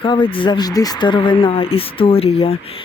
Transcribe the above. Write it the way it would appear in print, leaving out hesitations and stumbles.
Цікавить завжди старовина, історія.